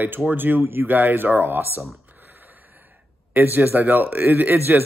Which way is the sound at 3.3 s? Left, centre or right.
Right.